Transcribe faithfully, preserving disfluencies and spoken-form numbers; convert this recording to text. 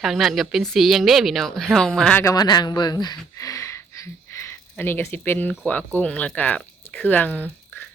ทางนั้นก็เป็นสีอย่างเด้พี่น้องน้องมาก็มานั่งเบิ่ง อันนี้ก็สิเป็นขัวกุ้งแล้วก็เครื่อง